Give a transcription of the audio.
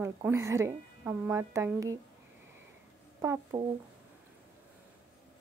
ಮಲ್ಕೊಂಡಿದ್ದಾರೆ, ಅಮ್ಮ, ತಂಗಿ, ಪಾಪು.